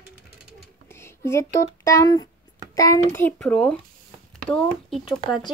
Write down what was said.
이제 또 딴 테이프로 또 이쪽까지.